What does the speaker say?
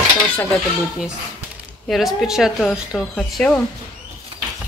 Потому что Агата будет есть. Я распечатала, что хотела.